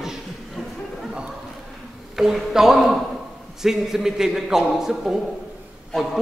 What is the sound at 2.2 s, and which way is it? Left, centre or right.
A man's voice, centre.